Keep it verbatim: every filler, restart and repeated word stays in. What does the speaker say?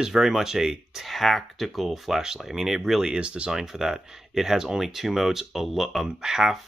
Is very much a tactical flashlight. I mean, it really is designed for that. It has only two modes, a, a half.